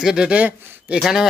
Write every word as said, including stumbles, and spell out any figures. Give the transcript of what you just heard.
আজকে ডেটে এখানেও।